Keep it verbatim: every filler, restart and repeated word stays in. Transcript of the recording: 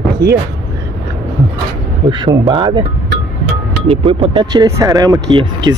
Aqui, ó. Foi chumbada. Depois pode até tirar esse arame aqui, se quiser.